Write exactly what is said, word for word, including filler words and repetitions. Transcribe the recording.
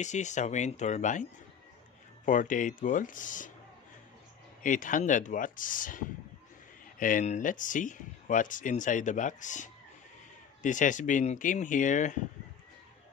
This is a wind turbine, forty-eight volts, eight hundred watts. And let's see what's inside the box. This has been came here.